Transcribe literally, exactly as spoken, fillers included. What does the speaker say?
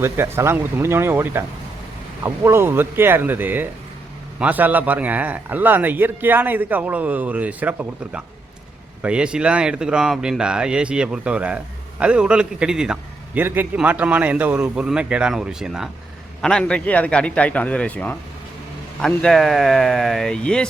வெக்க சலாம் கொடுத்து முடிஞ்சவொடனே ஓடிட்டாங்க. அவ்வளோ வெக்கையாக இருந்தது. மாஷா அல்லாஹ் பாருங்கள், அல்லாஹ் அந்த இயற்கையான இதுக்கு அவ்வளோ ஒரு சிறப்பை கொடுத்துருக்கான். இப்போ ஏசிலாம் எடுத்துக்கிறோம் அப்படின்னா ஏசியை பொறுத்தவரை அது உடலுக்கு கெடுதி தான். இயற்கைக்கு மாற்றமான எந்த ஒரு பொருளுமே கேடான ஒரு விஷயந்தான். ஆனால் இன்றைக்கு அதுக்கு அடிக்ட் ஆகிட்டோம், அது வேறு விஷயம். அந்த ஏசி.